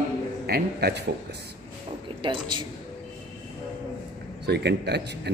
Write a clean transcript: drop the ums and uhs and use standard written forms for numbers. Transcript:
And touch focus. Okay, touch. So you can touch and